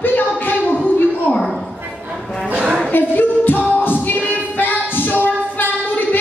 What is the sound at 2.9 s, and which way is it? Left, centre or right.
A capella, left.